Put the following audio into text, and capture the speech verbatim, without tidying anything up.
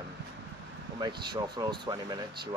But making sure for those twenty minutes you